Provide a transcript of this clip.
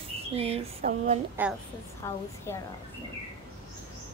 See someone else's house here also.